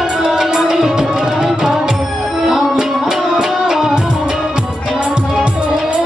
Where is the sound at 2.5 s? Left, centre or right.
Centre.